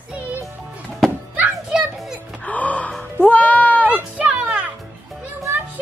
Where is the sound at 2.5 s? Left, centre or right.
Left.